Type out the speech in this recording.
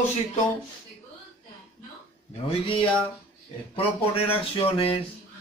Propósito de hoy día es proponer acciones.